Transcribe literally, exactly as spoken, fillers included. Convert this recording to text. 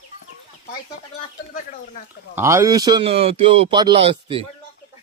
पैसा टाकला असता ना दगडावर ना असता. आयुष्य न त्यो पडला असते. पडलो असतो.